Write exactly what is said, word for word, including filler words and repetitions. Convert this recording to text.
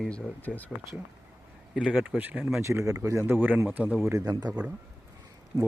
చేసుకోవచ్చు, ఇల్లు కట్టుకోవచ్చు, నేను మంచి ఇల్లు కట్టుకోవచ్చు. అంతా ఊరని మొత్తం అంతా ఊరు ఇదంతా కూడా.